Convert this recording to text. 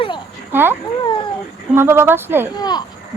হ্যাঁ, ঘুমাবা বাবা আসলে?